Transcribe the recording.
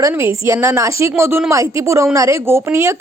फडणवीस यांना नाशिकमधून माहिती पुरवणारे गोपनीय.